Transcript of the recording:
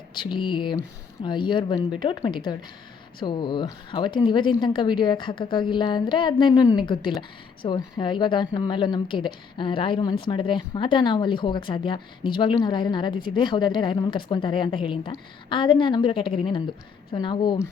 Actually year ಬಂದುಬಿಟ್ಟು 23rd. So ಅವತ್ತಿಂದ ಇವತ್ತಿನ ತನಕ ವೀಡಿಯೋ ಯಾಕೆ ಹಾಕೋಕ್ಕಾಗಿಲ್ಲ ಅಂದರೆ ಅದನ್ನೇನು ನನಗೆ ಗೊತ್ತಿಲ್ಲ. ಸೊ ಇವಾಗ ನಮ್ಮಲ್ಲೊಂದು ನಂಬಿಕೆ ಇದೆ, ರಾಯರು ಮನ್ಸು ಮಾಡಿದ್ರೆ ಮಾತ್ರ ನಾವು ಅಲ್ಲಿ ಹೋಗೋಕ್ಕೆ ಸಾಧ್ಯ, ನಿಜವಾಗ್ಲೂ ನಾವು ರಾಯರನ್ನ ಆರಾಧಿಸಿದ್ದೇ ಹೌದಾದರೆ ರಾಯರು ನಮ್ಮನ್ನು ಕರ್ಸ್ಕೊತಾರೆ ಅಂತ ಹೇಳಿ ಅಂತ. ಅದನ್ನು ನಂಬಿರೋ ಕ್ಯಾಟಗರಿನೇ ನಂದು. ಸೊ ನಾವು.